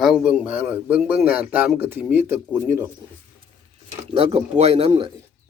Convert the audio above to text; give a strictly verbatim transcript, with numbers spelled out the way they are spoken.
เอาเบิ่งหมาหน่อยเบิ่งเบิ่งหน้าตามันก็สิมีตระกูลอยู่ดอก แล้วก็ป่วยน้ำเลย